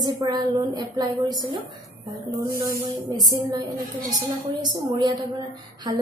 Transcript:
পৰা loan apply কৰিছিলোঁ। Loan লৈ মই মেচিন লৈ এনেকৈ মছলা কৰি আছোঁ। মোৰ ইয়াত আপোনাৰ।